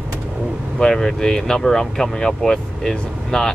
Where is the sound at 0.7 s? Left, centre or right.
Centre.